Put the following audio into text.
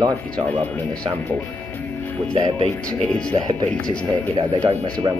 Live guitar rather than a sample with their beat. It is their beat, isn't it? You know, they don't mess around.